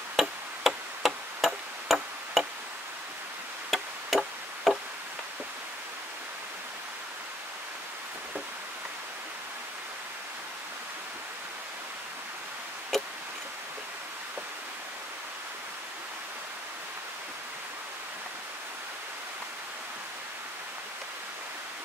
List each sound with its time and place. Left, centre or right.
0.1 s tick-tock: centre
3.7 s chop: centre
12.9 s a sound: centre